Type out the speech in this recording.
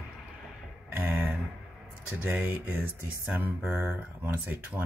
And today is December, I want to say